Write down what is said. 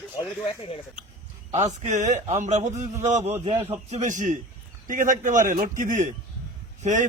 আজকে আমরা প্রতিযোগিতা পাবো যে সবচেয়ে বেশি টিকে থাকতে পারে লটকি দিয়ে সেই।